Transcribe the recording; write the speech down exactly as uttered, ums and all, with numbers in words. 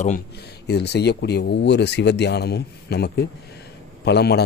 இதில் செய்யக்கூடிய ஒவ்வொரு சிவ தியானமும் நமக்கு பல மடங்கு.